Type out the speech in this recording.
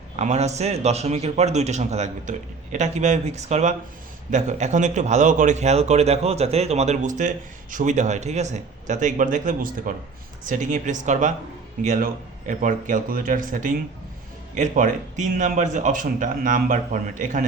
আমার হচ্ছে দশমিকের পর দুইটা সংখ্যা লাগবে। তো এটা কীভাবে ফিক্স করবা দেখো, এখন একটু ভালো করে খেয়াল করে দেখো যাতে তোমাদের বুঝতে সুবিধা হয়, ঠিক আছে? যাতে একবার দেখলে বুঝতে পারো। সেটিংয়ে প্রেস করবা, গেল। এরপর ক্যালকুলেটর সেটিং, এরপরে 3 নাম্বার যে অপশনটা নাম্বার ফরম্যাট, এখানে।